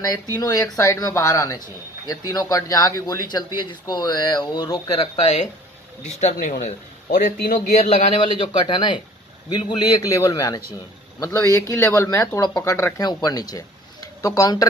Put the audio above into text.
ये तीनों एक साइड में बाहर आने चाहिए। ये तीनों कट जहाँ की गोली चलती है जिसको वो रोक के रखता है, डिस्टर्ब नहीं होने दे। और ये तीनों गियर लगाने वाले जो कट है ना, ये बिल्कुल एक लेवल में आने चाहिए, मतलब एक ही लेवल में है, थोड़ा पकड़ रखे हैं ऊपर नीचे। तो काउंटर।